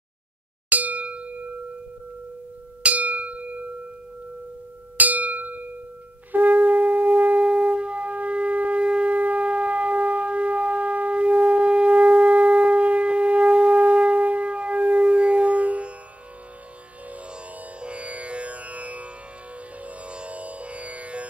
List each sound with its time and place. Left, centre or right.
0.7 s clang: right
1.0 s a sound: right
2.8 s singing bowl: right
3.3 s bell: right
4.9 s a sound: right
6.3 s shofar: right
7.4 s shofar: right
9.1 s shofar: right
17.7 s music: right